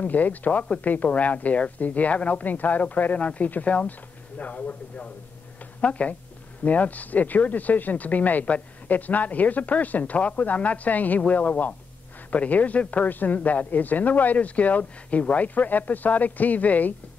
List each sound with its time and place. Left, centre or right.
0.0 s speech: left